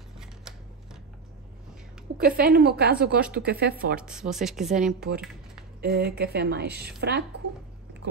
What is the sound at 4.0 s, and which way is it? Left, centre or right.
Speech, centre.